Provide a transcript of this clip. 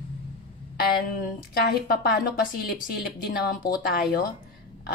And kahit papano pasilip-silip din naman po tayo.